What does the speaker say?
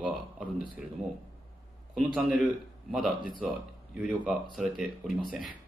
があるんですけれども、このチャンネルまだ実は有料化されておりません。